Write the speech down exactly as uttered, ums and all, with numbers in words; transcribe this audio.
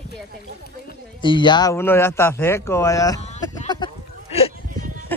Y ya uno ya está seco, vaya.